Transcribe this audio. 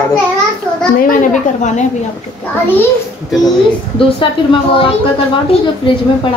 नहीं, मैंने अभी करवाना है, अभी आपको। दूसरा फिर मैं वो आपका करवा दूँ जो फ्रिज में पड़ा।